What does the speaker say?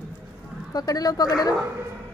पकड़ लो पकड़ लो।